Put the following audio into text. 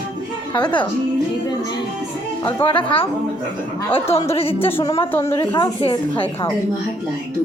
খাবে তো? অল্প কটা খাও। ওই তন্দুরি দিচ্ছে শোনো মা, তন্দুরি খাও, খেয়ে খাই খাও। गर्माहट लाए।